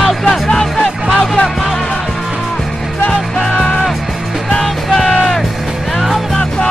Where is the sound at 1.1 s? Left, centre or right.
Left.